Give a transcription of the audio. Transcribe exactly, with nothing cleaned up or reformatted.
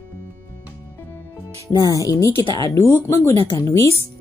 Nah, ini kita aduk menggunakan whisk.